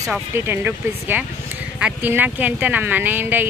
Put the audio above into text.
Softy 10 ರುಪೀಸ್ಗೆ. ಅದು ತಿನ್ನೋಕ್ಕೆ ಅಂತ ನಮ್ಮ ಮನೆಯಿಂದ.